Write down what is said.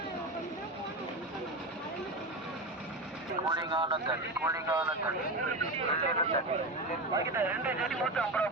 கூலிங்கான தண்ணி, கூலிங்கான தண்ணி, சில்லுன்னு தண்ணி. ரெண்டு செடி 150 ரூபா.